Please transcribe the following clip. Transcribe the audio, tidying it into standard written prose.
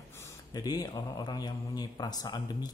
Jadi orang-orang yang mempunyai perasaan demikian.